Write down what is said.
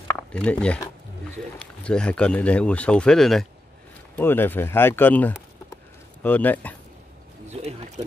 Đến đấy nhỉ. Rưỡi 2 cân đấy này, ui sâu phết rồi này. Ôi này phải 2 cân hơn đấy. Rưỡi 2 cân.